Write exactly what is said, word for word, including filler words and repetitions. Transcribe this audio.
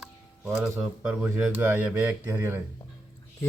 পরে সব বসে আইয়া ব্যাগটি হারিয়ে লাগে।